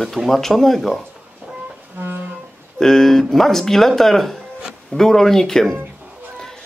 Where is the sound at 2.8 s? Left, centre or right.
Centre.